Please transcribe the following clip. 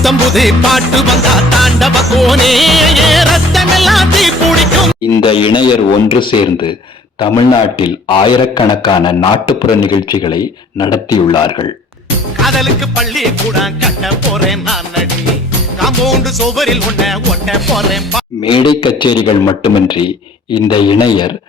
தம்புது பாட்டு வந்தா தாண்டவ கோனே, ரத்தமெல்லாம் தீ பிடிக்கும். இந்த இணையர் ஒன்று சேர்ந்து தமிழ்நாட்டில் ஆயிரக்கணக்கான நாட்டுப்புற நிகழ்ச்சிகளை நடத்தியுள்ளார்கள். காதலுக்கு பள்ளி கூட கட்ட போறேன் நான் நடி, காம்பவுண்டு சுவரில் உன்னை ஒட்ட போறேன். மேடை கச்சேரிகள் மட்டுமின்றி இந்த இணையர்